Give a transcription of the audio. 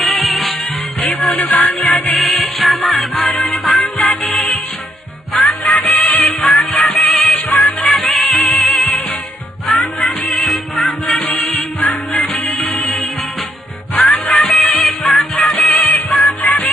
জীবন বাংলাদেশ আমার মরণ বাংলাদেশ, বাংলাদেশ বাংলাদেশ বাংলাদেশ বাংলাদেশ বাংলাদেশ বাংলাদেশ বাংলাদেশ বাংলাদেশ বাংলাদেশ।